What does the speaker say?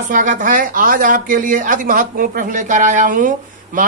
स्वागत है। आज आपके लिए अति महत्वपूर्ण प्रश्न लेकर आया हूं।